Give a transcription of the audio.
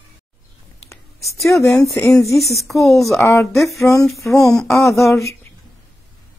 Students in these schools are different from other.